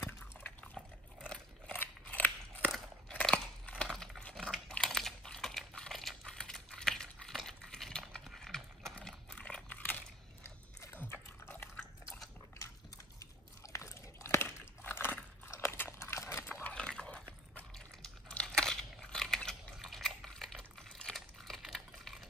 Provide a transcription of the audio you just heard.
(no speech)